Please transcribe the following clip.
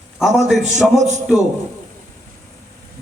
আমাদের সমস্ত।